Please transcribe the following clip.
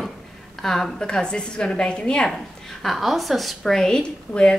because this is going to bake in the oven. I also sprayed with